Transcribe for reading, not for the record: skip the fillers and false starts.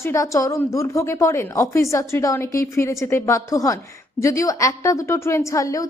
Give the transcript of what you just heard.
যাত্রীরা চরম দুর্ভোগে পড়েন। অফিস যাত্রীরা অনেকেই ফিরে যেতে বাধ্য হন। যদিও একটা দুটো ট্রেন ছাড়লেও।